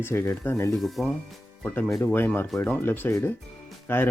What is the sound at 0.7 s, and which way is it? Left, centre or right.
Speech, centre.